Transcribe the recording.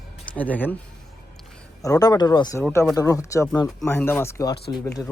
এই দেখেন রোটাভেটরও আছে। রোটাভেটরও হচ্ছে আপনার মাহিন্দা মাস্কিও 48 বেল্টের।